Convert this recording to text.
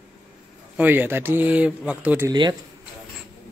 Oh iya, tadi waktu dilihat.